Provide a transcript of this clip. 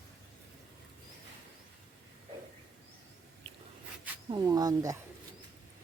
வாங்க.